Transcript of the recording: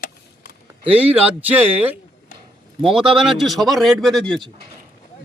এই রাজ্যে মমতা ব্যানার্জি সবার রেট বেঁধে দিয়েছে।